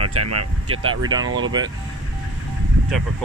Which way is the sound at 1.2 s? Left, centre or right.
Right.